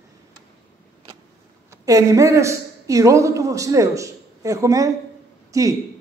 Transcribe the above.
Εν ημέρες Ηρώδου του βασιλέως. Έχουμε τι;